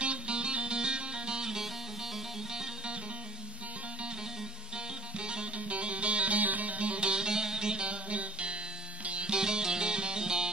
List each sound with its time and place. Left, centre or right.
0.0 s music: right; by 1.7 s centre
4.7 s music: right
5.6 s music: right
6.4 s music: right
9.3 s music: right